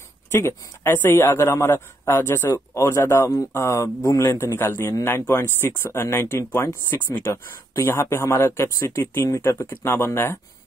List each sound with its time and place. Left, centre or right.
0.3 s a man's voice: left
4.5 s a man's voice: left
5.9 s a man's voice: left